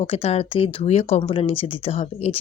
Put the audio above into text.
ওকে তাড়াতাড়ি ধুয়ে কম্বলের নিচে দিতে হবে। এই।